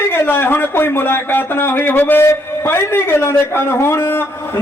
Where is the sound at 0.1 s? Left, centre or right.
Left.